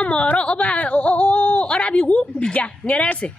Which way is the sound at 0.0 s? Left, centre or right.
Left.